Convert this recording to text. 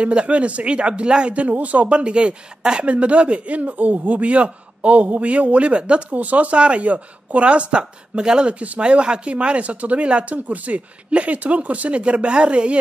Madaxweyne Saciid Cabdilaahi Deni uu usoo bandhigay Axmed Madoobe in uu hubiyo oo hubiyo weliba dadka uu soo saarayo kuraasta magaalada Kismaayo. Waxaa ka imaanaysa 27 kursi, 16 kursina Garbaharey ayay.